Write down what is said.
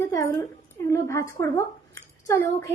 তো এগুলো ভাঁজ করবো। চলো।